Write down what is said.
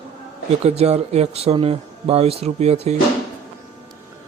1122 રૂપિયાથી.